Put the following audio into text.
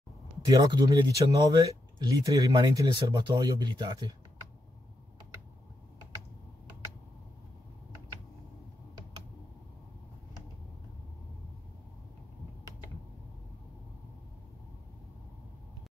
T-Roc 2019, litri rimanenti nel serbatoio abilitati.